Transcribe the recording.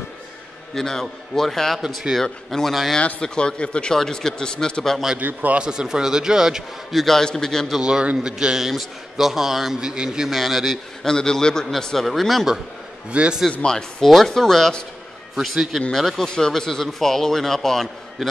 You know, what happens here. And when I ask the clerk if the charges get dismissed about my due process in front of the judge, you guys can begin to learn the games, the harm, the inhumanity, and the deliberateness of it. Remember, this is my fourth arrest for seeking medical services and following up on,